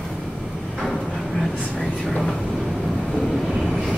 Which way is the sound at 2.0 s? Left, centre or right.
Centre.